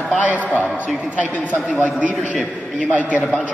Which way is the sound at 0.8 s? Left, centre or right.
Right.